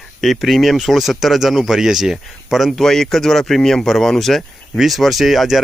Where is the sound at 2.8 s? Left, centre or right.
Centre.